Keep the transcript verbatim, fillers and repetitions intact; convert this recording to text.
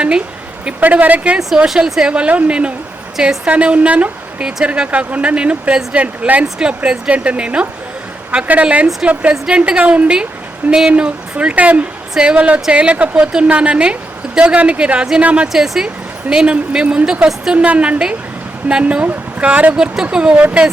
అని ఇప్పటి వరకే సోషల్ సేవలో నేను చేస్తానే ఉన్నాను. టీచర్గా కాకుండా నేను president, Lions club president. నేను అక్కడ లయన్స్ క్లబ్ ప్రెసిడెంట్గా ఉండి నేను ఫుల్ టైం సేవలో చేయలేకపోతున్నానని ఉద్యోగానికి రాజీనామా చేసి నేను మీ ముందుకు వస్తున్నానండి. నన్ను కారు గుర్తుకు ఓటేసి.